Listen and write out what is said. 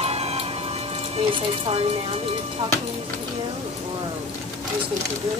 Can you say sorry now that you're talking in the video, or you're just going to keep doing